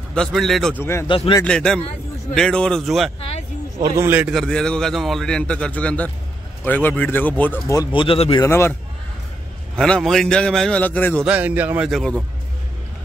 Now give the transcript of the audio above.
10 minute late हो चुके हैं, 10 मिनट लेट है, 1.5 ओवर हो चुका है और तुम लेट कर दिया। देखो गाइस हम ऑलरेडी एंटर कर चुके हैं अंदर। और एक बार भीड़ देखो, बहुत बहुत बहुत ज़्यादा भीड़ है ना बाहर, है ना। मगर इंडिया के मैच में अलग क्रेज होता है, इंडिया का मैच देखो तो।